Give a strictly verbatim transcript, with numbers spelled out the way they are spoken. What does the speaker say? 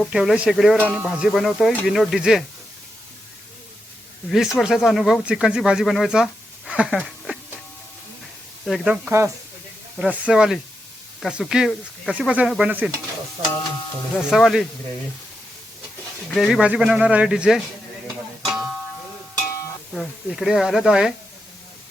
ठेवलंय शेगडीवर आणि भाजी बनवतोय विनोद डीजे. वीस वर्षाचा अनुभव चिकनची भाजी बनवायचा. एकदम खास रस्सेवाली का सुकी, कशी बस बनवशील? रसावाली. ग्रेव्ही. ग्रेव्ही भाजी बनवणार आहे डीजे. इकडे हळद आहे.